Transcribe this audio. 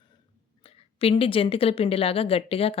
పిండి జంతికల పిండిలాగా గట్టిగా.